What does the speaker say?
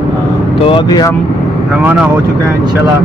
तो अभी हम रवाना हो चुके हैं इंशाल्लाह।